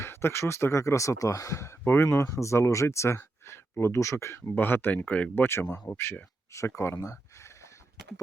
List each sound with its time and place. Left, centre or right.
0.0 s speech: left